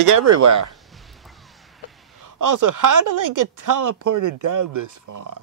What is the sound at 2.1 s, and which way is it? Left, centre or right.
A woman's voice, right.